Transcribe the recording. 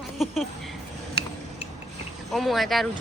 ઓમુ, આ તારું.